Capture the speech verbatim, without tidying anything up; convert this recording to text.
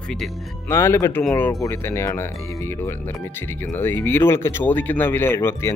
ഫീറ്റിൽ നാല് ബെഡ്റൂമുകളോട് കൂടി തന്നെയാണ് ഈ വീടുകൾ നിർമ്മിച്ചിരിക്കുന്നത്. ഈ വീടുകൾക്ക് ചോദിക്കുന്ന വില എഴുപത്തി.